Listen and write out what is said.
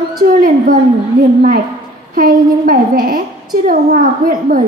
Chưa liền vần, liền mạch, hay những bài vẽ chưa được hòa quyện bởi.